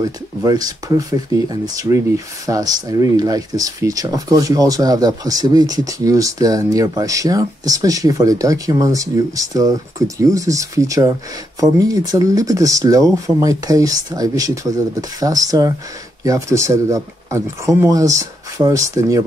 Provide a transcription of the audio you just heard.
It works perfectly and it's really fast. I really like this feature. Of course, you also have the possibility to use the Nearby Share, especially for the documents. You still could use this feature. For me, it's a little bit slow for my taste. I wish it was a little bit faster. You have to set it up on ChromeOS first, the Nearby.